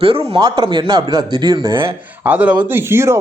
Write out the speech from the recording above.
பெரும் மாற்றம் என்ன அப்படின்னா, திடீர்னு அதில் வந்து ஹீரோ.